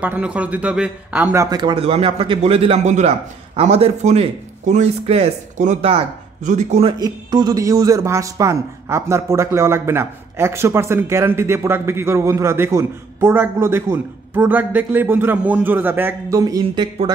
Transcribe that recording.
পাঠানো খরচ দিতে হবে, আমরা আপনাকে পাঠিয়ে দেবো। আমি আপনাকে বলে দিলাম বন্ধুরা, আমাদের ফোনে কোনো স্ক্র্যাচ, কোনো দাগ, যদি কোনো একটু যদি ইউজের ভাস পান, আপনার প্রোডাক্ট নেওয়া লাগবে না। 100% গ্যারান্টি দিয়ে প্রোডাক্ট বিক্রি করবো বন্ধুরা। দেখুন প্রোডাক্টগুলো দেখুন, প্রোডাক্ট দেখলেই বন্ধুরা মন জোরে যাবে, একদম ইনটেক প্রোডাক্ট।